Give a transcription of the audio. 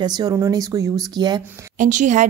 से और उन्होंने इसको यूज़ किया है। And she had.